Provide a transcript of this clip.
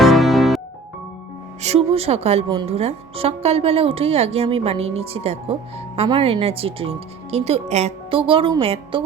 শুভ সকাল বন্ধুরা। সকালবেলা উঠেই আগে আমি বানিয়ে নিচ্ছি দেখো আমার এনার্জি ড্রিঙ্ক। কিন্তু এত গরম, এত।